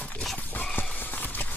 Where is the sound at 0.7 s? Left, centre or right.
Left.